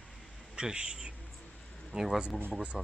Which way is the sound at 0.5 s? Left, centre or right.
Centre.